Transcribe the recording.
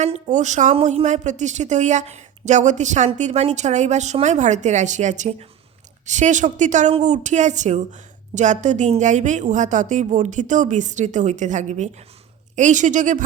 ও স্বমহিমায় প্রতিষ্ঠিত হইয়া জগতে শান্তির বাণী ছড়াইবার সময় ভারতের আসিয়াছে। সে শক্তি তরঙ্গ উঠিয়াছেও, যত দিন যাইবে উহা ততই বর্ধিত ও বিস্তৃত হইতে থাকিবে। এই সুযোগে।